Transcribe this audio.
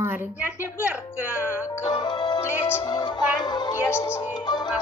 Mare. E adevăr că când pleci mulți ani, ești.